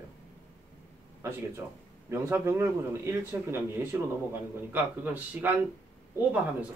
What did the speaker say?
아시겠죠? 명사 병렬 구조는 일체 그냥 예시로 넘어가는 거니까 그건 시간 오버하면서.